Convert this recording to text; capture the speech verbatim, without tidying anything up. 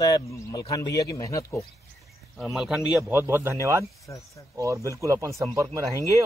है मलखान भैया की मेहनत को। मलखान भैया बहुत बहुत धन्यवाद सर, सर। और बिल्कुल अपन संपर्क में रहेंगे।